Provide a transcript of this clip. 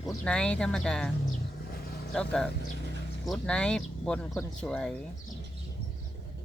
Good night ธรรมดา แล้วก็ Good night บนคนสวย